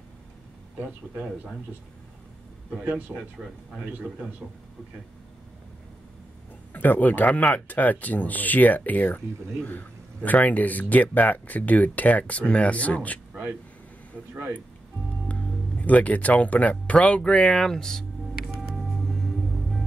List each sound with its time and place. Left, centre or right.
0.7 s speech: right
2.8 s speech: right
3.2 s speech: centre
6.7 s speech: left
15.2 s speech: left; by 18.0 s centre
18.6 s music: centre